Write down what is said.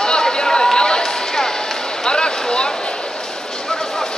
Первое дело. Хорошо.